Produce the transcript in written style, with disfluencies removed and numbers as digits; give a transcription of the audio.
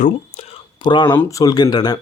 புராணம் சொல்கின்றன.